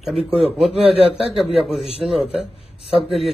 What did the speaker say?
कभी कोई हुकूमत में आ जाता है, कभी अपोजिशन में होता है, सबके लिए।